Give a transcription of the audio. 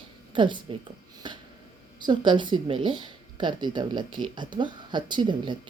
ಕಲಿಸ್ಬೇಕು. ಸೊ ಕಲಸಿದ ಮೇಲೆ ಕರ್ದಿದ್ದ ಅವಲಕ್ಕಿ ಅಥವಾ ಹಚ್ಚಿದ ಅವಲಕ್ಕಿ.